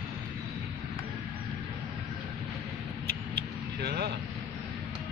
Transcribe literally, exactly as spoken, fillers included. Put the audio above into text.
เชื่อ